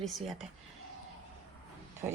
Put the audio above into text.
দিছোঁ ইয়াতে। থৈ।